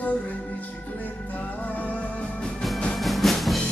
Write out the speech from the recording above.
Corre in bicicletta.